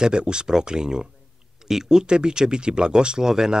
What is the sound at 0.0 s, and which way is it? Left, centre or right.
Speech, right.